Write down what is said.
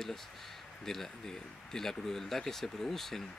De la crueldad que se produce en un